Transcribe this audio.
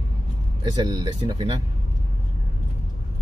Es el destino final.